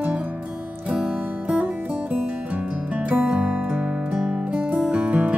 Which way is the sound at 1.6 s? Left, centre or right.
Right.